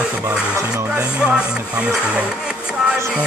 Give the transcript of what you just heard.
About this? You know, let me know in the comments below.